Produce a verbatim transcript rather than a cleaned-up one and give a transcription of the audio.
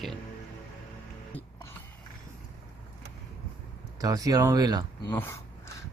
T'as réussi à l'enlever là? Non.